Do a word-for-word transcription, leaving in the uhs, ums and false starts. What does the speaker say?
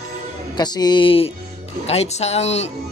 Kasi kahit saang